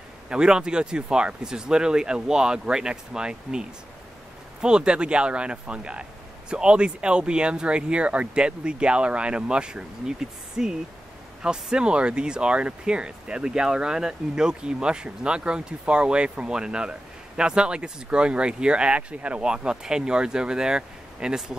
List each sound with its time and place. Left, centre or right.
0.3 s speech: centre